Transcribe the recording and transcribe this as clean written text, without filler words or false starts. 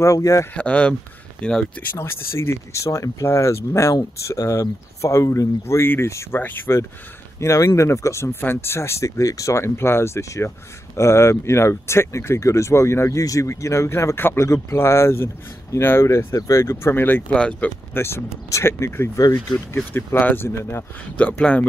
Well, yeah, you know, it's nice to see the exciting players, Mount, Foden, Grealish, Rashford. You know, England have got some fantastically exciting players this year. You know, technically good as well. You know, usually, you know, we can have a couple of good players and, you know, they're very good Premier League players, but there's some technically very good gifted players in there now that are playing.